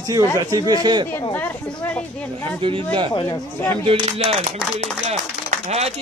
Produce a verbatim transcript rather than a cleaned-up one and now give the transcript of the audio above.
ورجعتي بخير. الله يرحم الوالدين. الحمد لله الحمد لله الحمد لله. هذه.